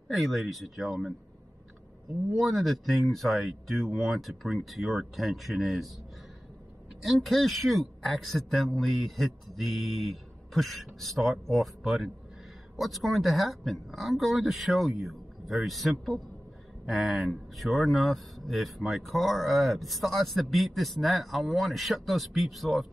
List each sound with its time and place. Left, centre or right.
0.1 s speech: centre
2.3 s speech: centre
7.2 s speech: centre